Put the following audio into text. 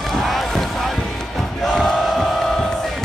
Hay que salir campeón.